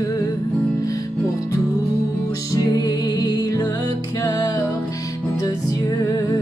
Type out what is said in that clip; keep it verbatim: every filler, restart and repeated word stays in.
Pour toucher le cœur de Dieu.